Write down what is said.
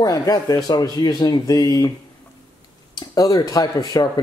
Before I got this, I was using the other type of sharpener.